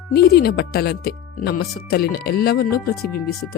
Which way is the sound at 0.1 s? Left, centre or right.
Left.